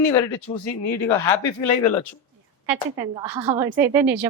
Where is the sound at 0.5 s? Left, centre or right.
Centre.